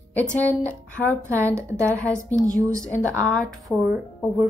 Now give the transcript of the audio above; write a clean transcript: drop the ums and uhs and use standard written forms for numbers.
It's an herb plant that has been used in the art for over